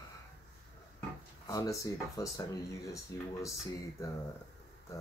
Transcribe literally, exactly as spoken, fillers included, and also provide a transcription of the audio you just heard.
Honestly, the first time you use this, you will see the, the